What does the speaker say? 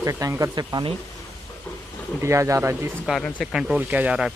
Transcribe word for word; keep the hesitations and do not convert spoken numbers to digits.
से टैंकर से पानी दिया जा रहा है, जिस कारण से कंट्रोल किया जा रहा है।